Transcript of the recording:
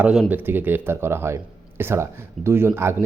জন ব্যক্তিকে গ্রেফতার করা হয়। এছাড়া 2 জন আগ্নেয়।